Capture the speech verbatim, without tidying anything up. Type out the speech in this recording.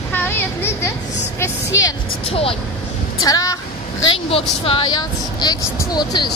Här är ett lite speciellt tåg. Tada! Regnbågsfärgat X tvåtusen.